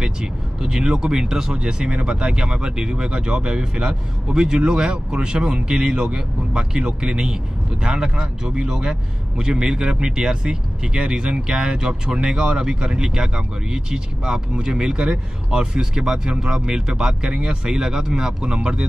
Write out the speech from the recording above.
चाहिए। तो जिन लोग को भी इंटरेस्ट हो, जैसे मैंने बताया कि हमारे पास डिलीवरी बॉय का जॉब है अभी फिलहाल, वो भी जिन लोग हैं क्रोएशिया में उनके लिए लोग हैं, बाकी लोग के लिए नहीं है। तो ध्यान रखना, जो भी लोग हैं मुझे मेल करें अपनी TRC, ठीक है, रीज़न क्या है जॉब छोड़ने का और अभी करंटली क्या काम कर रही है, ये चीज़ आप मुझे मेल करें और फिर उसके बाद फिर हम थोड़ा मेल पे बात करेंगे। सही लगा तो मैं आपको नंबर दे।